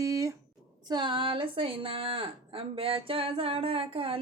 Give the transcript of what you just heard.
चाल सैना आंब्याच्या झाडाखाली.